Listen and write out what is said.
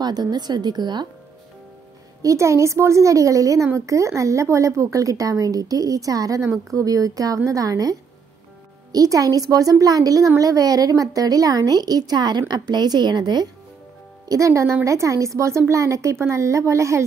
അതൊന്ന് ശ്രദ്ധിക്കുക. ഈ ചൈനീസ് ബോൾസം ചെടികളിൽ നമുക്ക് നല്ല പോലെ പൂക്കൾ കിട്ടാൻ വേണ്ടിയിട്ട് ഈ ചാരം നമുക്ക് ഉപയോഗിക്കാവുന്നതാണ്. ഈ ചൈനീസ് ബോൾസം പ്ലാന്റിൽ നമ്മൾ വേറൊരു മെത്തേഡിലാണ് ഈ ചാരം അപ്ലൈ ചെയ്യണത്. ഇതുണ്ടോ, നമ്മുടെ ചൈനീസ് ബോൾസം പ്ലാന്റൊക്കെ ഇപ്പോൾ നല്ല പോലെ ഹെൽത്തി.